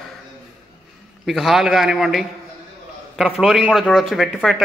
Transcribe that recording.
మీకు హాల్ కానివ్వండి, ఇక్కడ ఫ్లోరింగ్ కూడా చూడొచ్చు, వెట్టిఫైడ్.